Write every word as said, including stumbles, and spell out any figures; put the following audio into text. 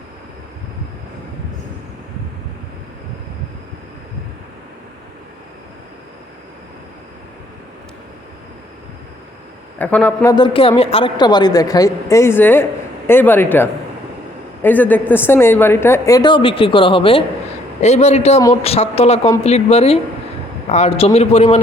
এখন আপনাদেরকে আমি আরেকটা বাড়ি দেখাই। এই যে এই বাড়িটা, এই যে দেখতেছেন এই বাড়িটা, এটাও বিক্রি করা হবে। এই বাড়িটা মোট সাততলা কমপ্লিট বাড়ি, আর জমির পরিমাণ।